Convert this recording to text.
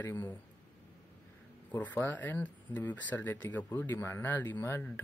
Mu. Kurva N lebih besar dari 30 di mana 5.